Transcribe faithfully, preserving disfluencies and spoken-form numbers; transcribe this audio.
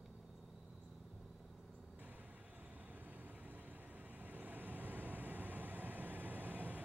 (no speech)